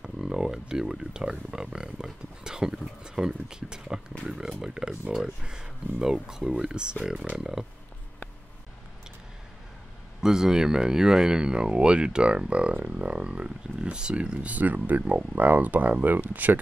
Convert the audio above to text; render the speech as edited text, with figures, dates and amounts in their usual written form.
I have no idea what you're talking about, man. Like, don't even keep talking to me, man. Like, I have no clue what you're saying right now. Listen here, man. You ain't even know what you're talking about. You know, you see the big old mountains behind there. Check.